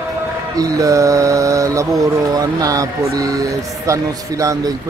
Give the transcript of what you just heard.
Il lavoro a Napoli, stanno sfilando in